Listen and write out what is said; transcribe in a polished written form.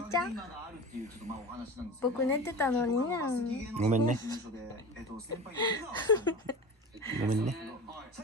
じゃん。僕寝てたのにね。ごめんね。ごめんね。